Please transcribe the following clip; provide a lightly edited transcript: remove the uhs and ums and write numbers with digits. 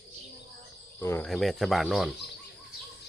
ให้แม่ชบานอน